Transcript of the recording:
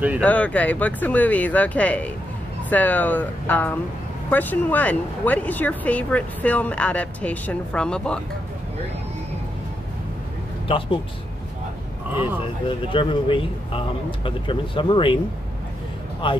Okay, books and movies. Okay. So, question one, what is your favorite film adaptation from a book? Das Boot is the German movie about the German submarine. I